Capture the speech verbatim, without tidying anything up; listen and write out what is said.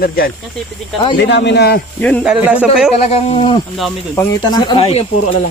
Dyan. Kasi pwede ka Hindi namin na, yun, alalasan pa yun. Talagang Ang dami dun. Pangitan na. Ano po yan, puro alala.